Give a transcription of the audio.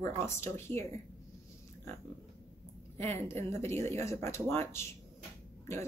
We're all still here. And in the video that you guys are about to watch, you guys